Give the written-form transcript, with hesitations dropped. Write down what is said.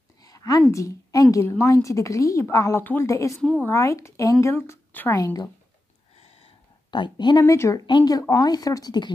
عندي angle 90 degree، يبقى على طول ده اسمه right angled triangle. طيب، هنا measure angle I 30 degree.